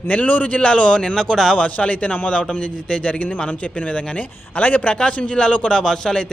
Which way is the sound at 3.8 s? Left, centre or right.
Left.